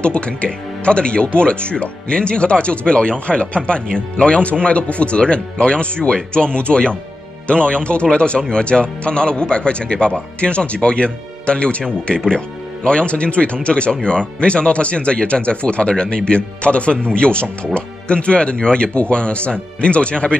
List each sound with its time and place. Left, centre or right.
0.0 s speech: left
8.6 s speech: left